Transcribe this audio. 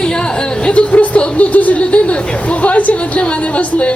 Я тут просто одну дуже людину побачила, для мене важливо.